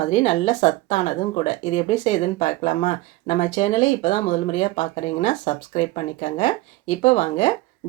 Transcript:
மாதிரி நல்ல சத்தானதும் கூட. இது எப்படி செய்யுதுன்னு பார்க்கலாமா? நம்ம சேனலை இப்போ தான் முதல் முறையாக பார்க்குறீங்கன்னா சப்ஸ்கிரைப் பண்ணிக்கோங்க. இப்போ வாங்க.